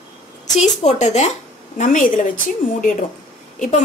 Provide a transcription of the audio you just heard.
Cheese போட்டதை நம்ம இதில் வச்சு மூடிடுறோம். இப்போ.